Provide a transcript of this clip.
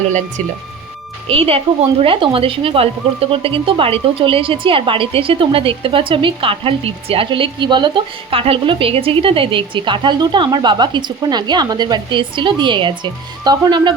লাগছিল। এই দেখো বন্ধুরা, তোমাদের সঙ্গে গল্প করতে করতে কিন্তু বাড়িতেও চলে এসেছি। আর বাড়িতে এসে তোমরা দেখতে পাচ্ছ আমি কাঁঠাল টিপছি। আসলে কি বলো তো, কাঁঠালগুলো পেকেছে কিনা তাই দেখছি। কাঁঠাল দুটো আমার বাবা কিছুক্ষণ আগে আমাদের বাড়িতে এসেছিলো, দিয়ে গেছে। তখন আমরা